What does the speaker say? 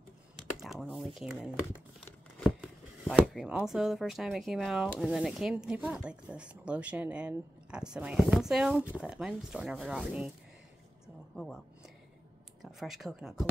That one only came in body cream also the first time it came out, and then it came, they brought like this lotion in at semi-annual sale, but my store never got any, so oh well. Got fresh coconut.